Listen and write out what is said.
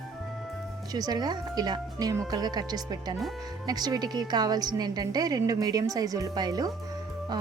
చూసారుగా, ఇలా నేను ముక్కలుగా కట్ చేసి పెట్టాను. నెక్స్ట్ వీటికి కావాల్సింది ఏంటంటే 2 మీడియం సైజు ఉల్లిపాయలు.